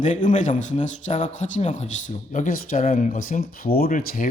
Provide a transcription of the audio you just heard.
근데 음의 정수는 숫자가 커지면 커질수록, 여기서 숫자라는 것은 부호를